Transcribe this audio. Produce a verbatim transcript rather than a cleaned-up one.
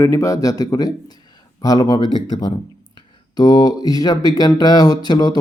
নিবা, যাতে করে ভালোভাবে দেখতে পারো। তো হিসাব বিজ্ঞানটা হচ্ছিল।